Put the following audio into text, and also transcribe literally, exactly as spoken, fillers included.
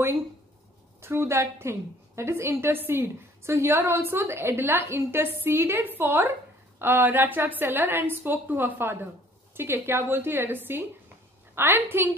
Going through that thing, that is intercede. So here also the Adela interceded for uh, Rat Trap Seller and spoke to her father. ठीक है, क्या बोलती है, let us see. I am thinking.